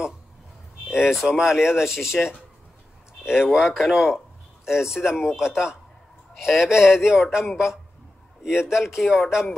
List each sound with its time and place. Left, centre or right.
0.8 s speech: centre